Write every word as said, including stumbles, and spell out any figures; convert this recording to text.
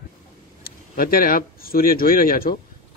અત્યારે આપ સૂર્ય જોઈ રહ્યા છો.